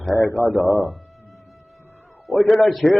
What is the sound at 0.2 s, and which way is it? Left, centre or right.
Speech, left.